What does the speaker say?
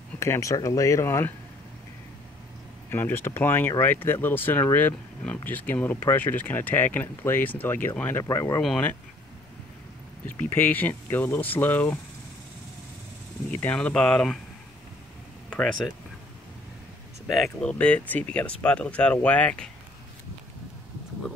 Okay, I'm starting to lay it on, and I'm just applying it right to that little center rib, and I'm just giving a little pressure, just kind of tacking it in place until I get it lined up right where I want it. Just be patient, go a little slow. You get down to the bottom, press it. Sit back a little bit, see if you got a spot that looks out of whack. It's a little